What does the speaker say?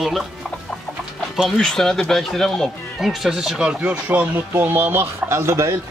Tam 3 senedir beklerim ama gurk sesi çıkartıyor. Şu an mutlu olmamak elde değil.